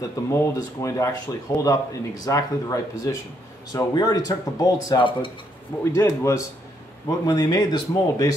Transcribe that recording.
That the mold is going to actually hold up in exactly the right position. So we already took the bolts out, but what we did was, when they made this mold,